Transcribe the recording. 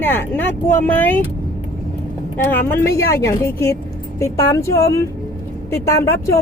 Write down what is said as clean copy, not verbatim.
เนี่ยน่ากลัวไหม นะคะมันไม่ยากอย่างที่คิด ติดตามชม ติดตามรับชม